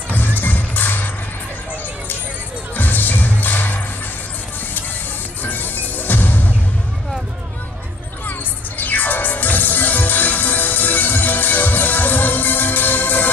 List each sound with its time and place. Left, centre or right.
0.1 s music: left
2.7 s music: left
5.4 s music: left
8.3 s music: left